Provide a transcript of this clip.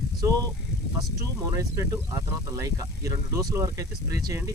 So first మోనోఎస్పేట్, ఆ తర్వాత Lyca, ఈ 2 డోసుల వరకు అయితే స్ప్రే చేయండి.